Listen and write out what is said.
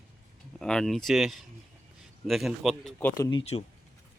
আর নিচে দেখেন কত কত নিচু।